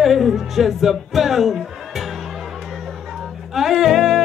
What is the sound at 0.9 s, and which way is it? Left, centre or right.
Music, centre.